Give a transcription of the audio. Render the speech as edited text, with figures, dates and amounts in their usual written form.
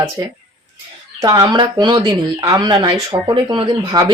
আছে। তো আমরা কোনো দিনই, আমরা নাই, সকলে কোনোদিন ভাবে।